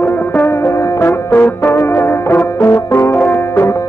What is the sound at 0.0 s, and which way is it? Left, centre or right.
Music, left.